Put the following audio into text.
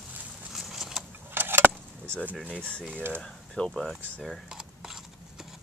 Is underneath the pillbox there.